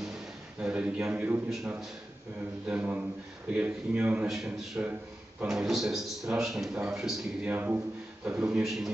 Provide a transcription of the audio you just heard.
Religiami, również nad demonem. Tak jak imię Najświętsze Pana Jezusa jest straszne dla wszystkich diabłów, tak również imię